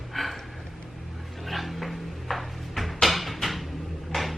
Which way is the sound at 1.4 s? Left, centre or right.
Centre.